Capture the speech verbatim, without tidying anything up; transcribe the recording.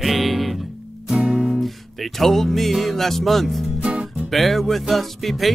They told me last month, bear with us, be patient.